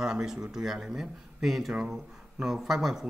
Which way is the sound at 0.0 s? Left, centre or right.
Centre.